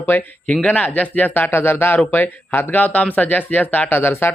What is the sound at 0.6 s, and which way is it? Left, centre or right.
Speech, left.